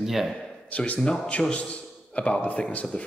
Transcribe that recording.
Yeah. So it's not just about the thickness of the